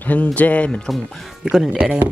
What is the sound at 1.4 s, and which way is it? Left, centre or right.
Speech, centre.